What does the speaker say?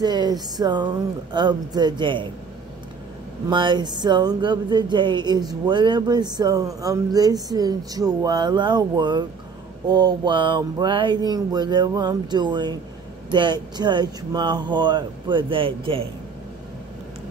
Says song of the day. My song of the day is whatever song I'm listening to while I work or while I'm writing, whatever I'm doing that touched my heart for that day.